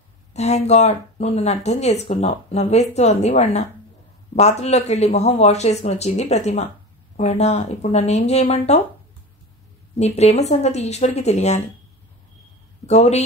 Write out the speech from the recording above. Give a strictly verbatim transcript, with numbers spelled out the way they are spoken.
Thank God, నువ్వు నన్ను అర్థం చేసుకున్నావు నవ్వేస్తూ అంది వర్ణ. బాత్రూంలోకి వెళ్ళి మొహం వాష్ చేసుకుని వచ్చింది ప్రతిమ. వర్ణ, ఇప్పుడు నన్ను ఏం చేయమంటావు? నీ ప్రేమ సంగతి ఈశ్వర్కి తెలియాలి. గౌరీ.